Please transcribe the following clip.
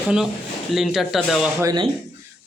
এখনও লিন্টারটা দেওয়া হয় নাই।